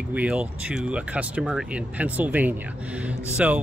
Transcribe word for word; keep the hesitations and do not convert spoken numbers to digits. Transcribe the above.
Wheel to a customer in Pennsylvania. So.